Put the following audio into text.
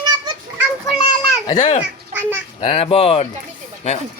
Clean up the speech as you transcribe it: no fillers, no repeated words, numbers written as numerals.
Ang kulalan. Aja. Kana. Tara na pod.